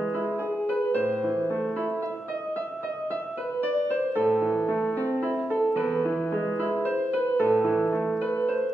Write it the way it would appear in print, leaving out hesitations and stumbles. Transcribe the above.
(no speech)